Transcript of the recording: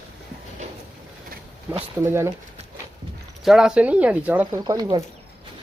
મસ્ત મજાનું. ચડાશે નહીં યાર, ચડાશે તો ખરી પણ.